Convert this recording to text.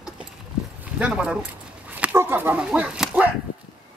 Kijana bwana, ruka. Ruka bwana. Wewe.